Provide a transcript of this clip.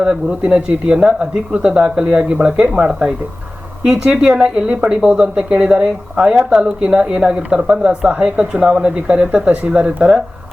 ಗುರುತಿನ ಚೀಟಿಯನ್ನ ಅಧಿಕೃತ ದಾಖಲೆಯಾಗಿ ಬಳಕೆ ಮಾಡ್ತಾ ಇದೆ. ಈ ಚೀಟಿಯನ್ನ ಎಲ್ಲಿ ಪಡಿಬಹುದು ಅಂತ ಕೇಳಿದರೆ, ಆಯಾ ತಾಲೂಕಿನ ಏನಾಗಿರ್ತಾರಪ್ಪ ಅಂದ್ರೆ ಸಹಾಯಕ ಚುನಾವಣಾಧಿಕಾರಿ ಅಂತ ತಹಶೀಲ್ದಾರ್ ಇರ್ತಾರೆ.